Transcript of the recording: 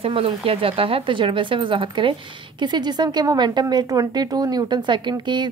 मालूम किया जाता है, तजर्बे से वजाहत करें। किसी जिस्म के मोमेंटम में 22 न्यूटन सेकंड की।